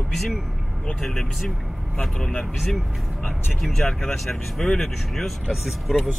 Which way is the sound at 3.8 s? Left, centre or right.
Centre.